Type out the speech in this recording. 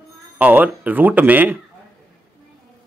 और रूट में।